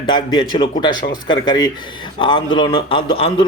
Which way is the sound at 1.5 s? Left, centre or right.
Centre.